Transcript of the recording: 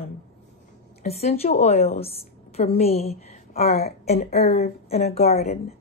Essential oils, for me, are an herb in a garden.